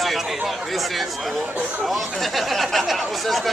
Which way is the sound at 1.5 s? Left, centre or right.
Right.